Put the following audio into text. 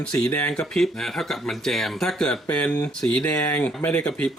สีแดงกระพริบนะเท่ากับมันแจม ถ้าเกิดเป็นสีแดงไม่ได้กระพริบ